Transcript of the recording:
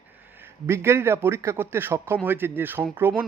বিজ্ঞানীরা পরীক্ষা করতে সক্ষম হয়েছেন যে সংক্রমণ।